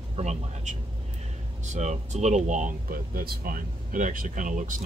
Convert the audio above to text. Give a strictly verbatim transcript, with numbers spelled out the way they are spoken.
from unlatching. So it's a little long, but that's fine. It actually kind of looks